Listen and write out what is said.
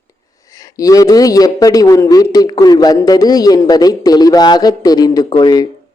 எது எப்படி உன் வீட்டிற்குள் வந்தது என்பதை தெளிவாக தெரிந்து கொள்.